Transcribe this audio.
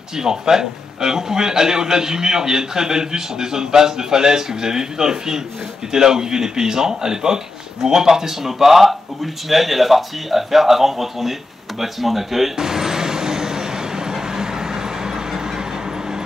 Petit vent frais. Vous pouvez aller au-delà du mur, il y a une très belle vue sur des zones basses de falaises que vous avez vues dans le film, qui était là où vivaient les paysans à l'époque. Vous repartez sur nos pas, au bout du tunnel, il y a la partie à faire avant de retourner au bâtiment d'accueil.